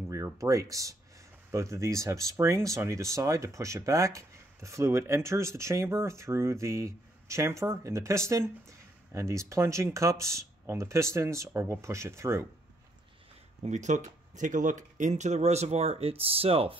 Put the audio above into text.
Rear brakes. Both of these have springs on either side to push it back. The fluid enters the chamber through the chamfer in the piston, and these plunging cups on the pistons are what push it through. When we take a look into the reservoir itself,